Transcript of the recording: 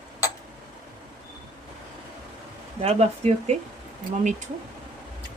દાળ બાફતી વખતે એમાં મીઠું.